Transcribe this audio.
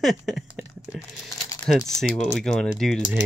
Let's see what we're going to do today.